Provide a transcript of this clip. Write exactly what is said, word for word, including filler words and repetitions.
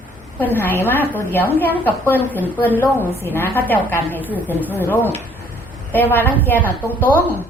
เพิ่นใหายมาตัวเดียวแค่กับเปิ้นขึ้นเปิ้นลงสินะเขาเจ้ากันให้ซื้อขึ้นซื้อลง แต่ว่าลังเกียน่ะตรงๆ